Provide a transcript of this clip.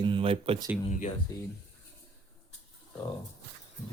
Maipat Singh hong gya scene. To.